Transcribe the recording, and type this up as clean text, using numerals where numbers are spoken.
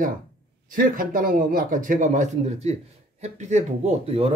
제일 간단한 거는 아까 제가 말씀드렸지, 햇빛에 보고 또 여러.